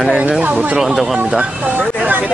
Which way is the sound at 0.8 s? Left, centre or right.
Centre.